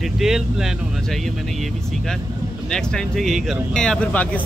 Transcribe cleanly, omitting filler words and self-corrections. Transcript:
Detail plan होना चाहिए, मैंने ये भी सीखा है, तो नेक्स्ट टाइम से यही करूँगा। या फिर पाकिस्तान।